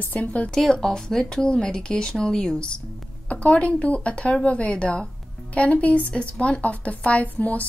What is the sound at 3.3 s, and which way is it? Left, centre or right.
Speech, left.